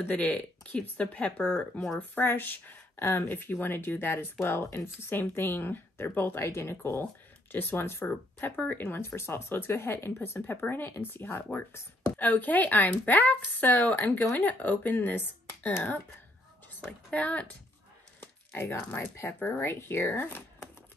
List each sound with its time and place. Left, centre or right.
0.0 s speech: centre
2.0 s speech: left
16.8 s speech: centre